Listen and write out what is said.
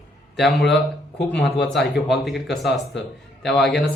त्यामुळं खूप महत्त्वाचं आहे की हॉल तिकीट कसं असतं. त्या वाघ्यानं.